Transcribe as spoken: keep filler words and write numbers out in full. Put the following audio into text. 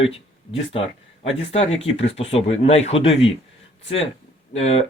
Дістар. А Дістар які приспособи найходові? Це е,